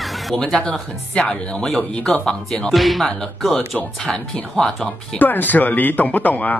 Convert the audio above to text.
我们家真的很吓人，我们有一个房间哦，堆满了各种产品、化妆品。断舍离，懂不懂啊？